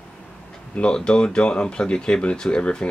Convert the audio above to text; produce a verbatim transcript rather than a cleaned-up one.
No, don't, don't unplug your cable until everything